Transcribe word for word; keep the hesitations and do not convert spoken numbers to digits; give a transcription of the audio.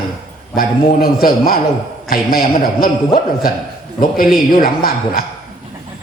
บาดหมู่นึงเสริมมาแล้วให้แม่มันดอกเงินกูเบิดแล้วสั่นลบไปรี่อยู่หลังบ้านกูละ